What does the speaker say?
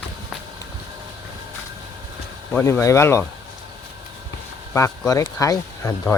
মণি ভাই ভালো পাক করে খাই, হাত ধয়।